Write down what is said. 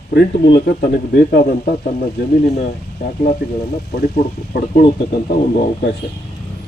Print ಮೂಲಕ ತನಗೆ ಬೇಕಾದಂಥ ತನ್ನ ಜಮೀನಿನ ದಾಖಲಾತಿಗಳನ್ನು ಪಡ್ಕೊಳ್ಳತಕ್ಕಂಥ ಒಂದು ಅವಕಾಶ.